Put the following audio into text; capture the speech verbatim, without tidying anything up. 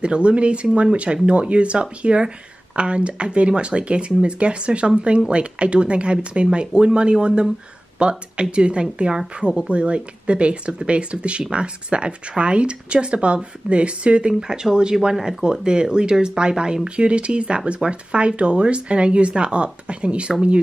Their illuminating one, which I've not used up here, and I very much like getting them as gifts or something. Like, I don't think I would spend my own money on them, but I do think they are probably like the best of the best of the sheet masks that I've tried. Just above the Soothing Patchology one, I've got the Leaders Bye Bye Impurities. That was worth five dollars, and I used that up. I think you saw me use